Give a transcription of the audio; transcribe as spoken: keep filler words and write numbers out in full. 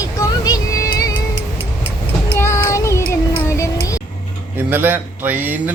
കൊമ്പിൽ ഞാനിരുന്നാലും നീ. ഇന്നലെ ട്രെയിനിൽ.